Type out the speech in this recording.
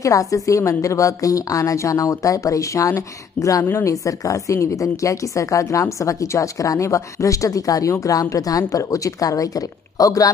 के रास्ते से मंदिर व कहीं आना जाना होता है। परेशान ग्रामीणों ने सरकार से निवेदन किया कि सरकार ग्राम सभा की जांच कराने व भ्रष्ट अधिकारियों, ग्राम प्रधान पर उचित कार्रवाई करे और ग्रामीण।